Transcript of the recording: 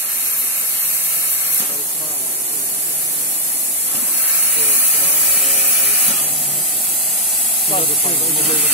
Bardzo fajnie.